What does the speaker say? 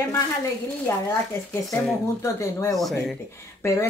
Más alegría, ¿verdad? Que estemos juntos de nuevo, gente. Pero